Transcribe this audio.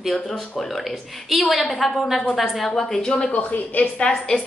de otros colores. Y voy a empezar por unas botas de agua que yo me cogí estas.